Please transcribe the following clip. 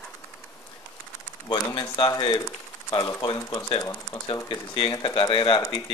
Bueno, un mensaje para los jóvenes, un consejo, ¿no? Un consejo que si siguen esta carrera artística.